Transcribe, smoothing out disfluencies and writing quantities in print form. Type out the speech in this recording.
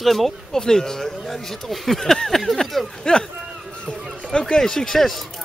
Rem op, of niet? Ja, die zit op. Die doet het ook. Ja. Oké, succes.